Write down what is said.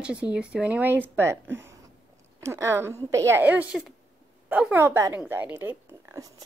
As he used to anyways, but yeah, it was just overall bad anxiety day.